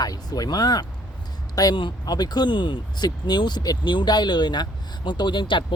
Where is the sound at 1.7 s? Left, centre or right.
Left.